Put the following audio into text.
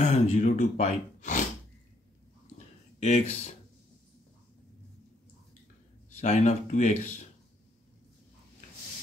0 to pi x sine of 2x।